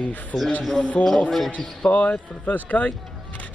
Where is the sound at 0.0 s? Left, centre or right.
Left.